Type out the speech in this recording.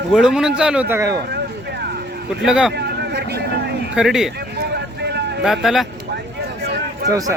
वळू म्हणून चालू होता काय हो? कुठलं गाव? खर्डी. दाताला चौसा.